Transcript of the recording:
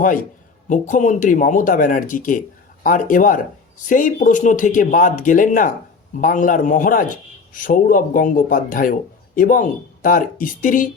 হয় মুখ্যমন্ত্রী মমতা ব্যানার্জিকে। আর এবার সেই প্রশ্ন থেকে বাদ গেলেন না বাংলার মহারাজ সৌরভ গঙ্গোপাধ্যায়ও এবং তার স্ত্রী।